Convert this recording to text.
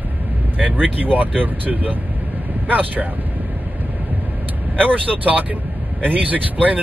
And Ricky walked over to the mousetrap. And we're still talking, and he's explaining.